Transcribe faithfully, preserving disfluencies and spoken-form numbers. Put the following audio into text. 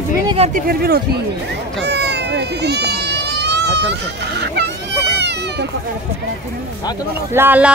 भी नहीं करती, फिर भी रोती है। ला ला।